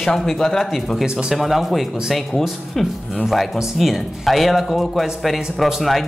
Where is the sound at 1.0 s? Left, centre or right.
Centre.